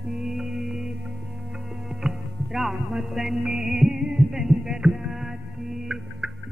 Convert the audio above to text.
Ramatane.